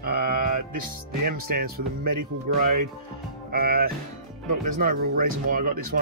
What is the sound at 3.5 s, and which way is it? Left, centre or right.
Speech, right.